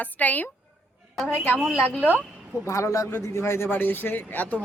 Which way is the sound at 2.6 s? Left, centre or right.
Left.